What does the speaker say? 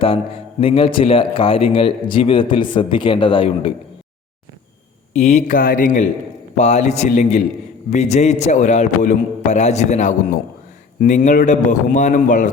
നിങ്ങൾ ചില കാര്യങ്ങൾ ജീവിതത്തിൽ ശ്രദ്ധിക്കേണ്ടതായുണ്ട്. ഈ കാര്യങ്ങൾ പാലിച്ചില്ലെങ്കിൽ വിജയിച്ച ഒരാൾ പോലും പരാജിതനാകുന്നു. നിങ്ങളുടെ ബഹുമാനം.